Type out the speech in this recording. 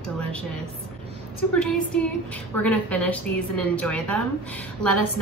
Delicious. Super tasty. We're gonna finish these and enjoy them. Let us